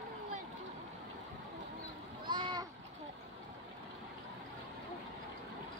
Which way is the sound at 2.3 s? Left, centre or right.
Centre.